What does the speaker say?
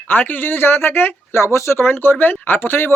আর কিছু যদি জানা থাকে তাহলে অবশ্যই কমেন্ট করবেন। আর প্রথমেই।